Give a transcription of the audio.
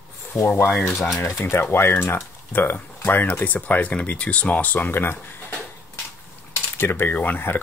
Four wires on it. I think that wire nut, the wire nut they supply is going to be too small, so I'm going to get a bigger one. I had a